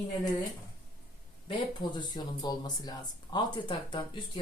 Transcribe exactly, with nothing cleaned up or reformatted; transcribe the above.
İğnelerin B pozisyonunda olması lazım. Alt yataktan üst.